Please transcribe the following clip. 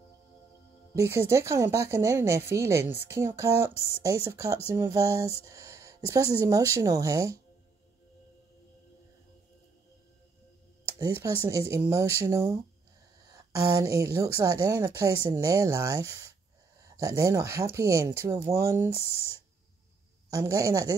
Because they're coming back and they're in their feelings. King of Cups, Ace of Cups in reverse. This person's emotional, hey? This person is emotional. And it looks like they're in a place in their life that they're not happy in. Two of Wands. I'm getting that this